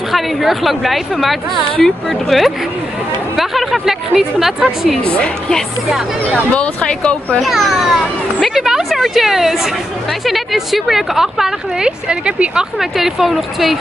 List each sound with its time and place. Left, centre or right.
0.1 s a woman's voice: centre
5.0 s speech: left
6.3 s speech: left
7.3 s a woman's voice: centre
8.5 s a sound: centre
10.2 s a woman's voice: centre
12.1 s speech: centre
12.7 s a woman's voice: centre